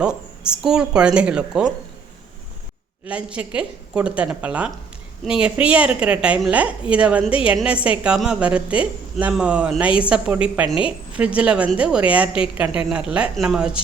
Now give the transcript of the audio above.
School குழந்தைகளுக்கும் லஞ்சுக்கு கொடுத்து அனுப்பலாம். நீங்கள் ஃப்ரீயாக இருக்கிற டைமில் இதை வந்து எண்ணெய் சேர்க்காம வறுத்து நம்ம நைஸாக பொடி பண்ணி ஃப்ரிட்ஜில் வந்து ஒரு ஏர்டைட் கண்டெய்னரில் நம்ம வச்சு.